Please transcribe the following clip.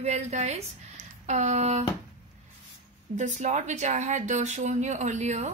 Well guys, the slot which I had shown you earlier,